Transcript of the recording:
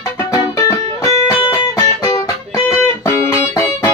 Yeah, it's a hard thing to do.